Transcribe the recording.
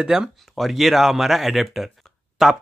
हम, और ये रहा हमारा एडेप्टर। तो आप।